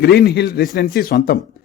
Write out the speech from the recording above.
Green hill residency సొంతం.